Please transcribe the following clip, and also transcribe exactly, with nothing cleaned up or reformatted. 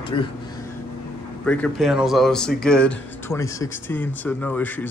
Through. Breaker panel's obviously good, twenty sixteen, so no issues.